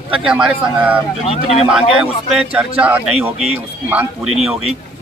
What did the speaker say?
तक कि हमारे जो जितनी भी मांगे हैं उस पर चर्चा नहीं होगी, उस मांग पूरी नहीं होगी।